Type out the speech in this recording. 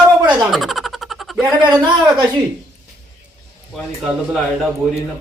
કરવો પડે તાણે. બેઠે બેઠે ના આવે કશું. કોઈ કાલ તો પેલા આયડા બોરીને.